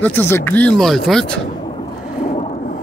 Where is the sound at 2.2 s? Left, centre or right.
Left.